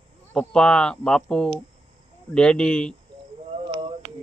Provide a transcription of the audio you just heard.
પપ્પા, બાપુ, ડેડી.